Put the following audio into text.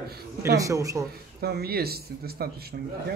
Или все ушло? Там есть достаточно материала.